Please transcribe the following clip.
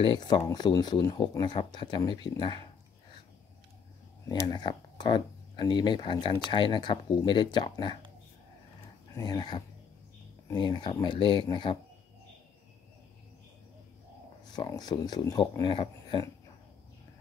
เลข2006นะครับถ้าจำไม่ผิดนะ เนี่ยนะครับก็อันนี้ไม่ผ่านการใช้นะครับหูไม่ได้เจาะนะ นี่นะครับ นี่นะครับหมายเลขนะครับ2006นะครับ